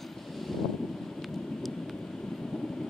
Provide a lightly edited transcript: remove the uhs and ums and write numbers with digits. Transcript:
(no speech)